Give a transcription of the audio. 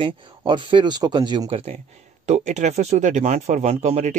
हैं और फिर उसको कंज्यूम करते हैं। तो it refers to the demand for one commodity.